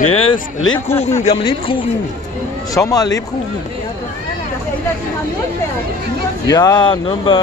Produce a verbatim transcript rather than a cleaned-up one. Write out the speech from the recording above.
Hier ist Lebkuchen, wir haben Lebkuchen. Schau mal, Lebkuchen. Das erinnert mich an Nürnberg. Ja, Nürnberg.